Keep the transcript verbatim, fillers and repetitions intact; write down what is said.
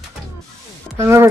Mas na verdade.